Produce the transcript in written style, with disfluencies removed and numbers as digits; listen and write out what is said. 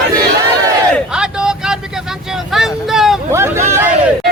Auto కార్మిక సంక్షేమ సంఘం.